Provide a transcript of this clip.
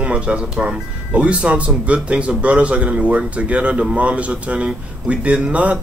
Much as a problem. But we saw some good things. The brothers are going to be working together. The mom is returning. We did not.